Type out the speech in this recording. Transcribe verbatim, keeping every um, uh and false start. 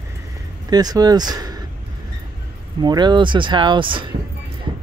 This was Morelos' house.